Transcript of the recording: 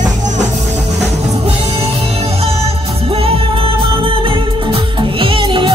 Where you are is where I wanna be. In